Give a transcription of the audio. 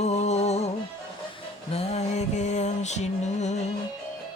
나에게 당신은.